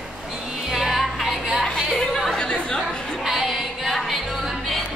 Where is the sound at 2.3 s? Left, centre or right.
Left.